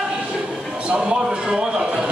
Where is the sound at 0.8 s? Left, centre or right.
Centre.